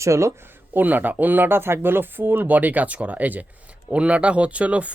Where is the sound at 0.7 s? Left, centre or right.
Right.